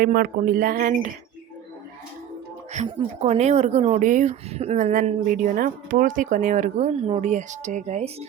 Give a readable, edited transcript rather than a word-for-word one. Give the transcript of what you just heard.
ಮಾಡ್ಕೊಂಡಿಲ್ಲ. ಆ್ಯಂಡ್ ಕೊನೆವರೆಗೂ ನೋಡಿ, ನನ್ನ ವೀಡಿಯೋನ ಪೂರ್ತಿ ಕೊನೆವರೆಗೂ ನೋಡಿ ಅಷ್ಟೇ ಗೈಸ್.